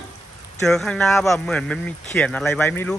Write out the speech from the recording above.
เจอข้างหน้าแบบเหมือนมันมีเขียนอะไรไว้ไม่รู้